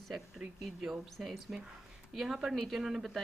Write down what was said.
Secretary की jobs हैं इसमें। यहाँ पर नीचे उन्होंने बताया।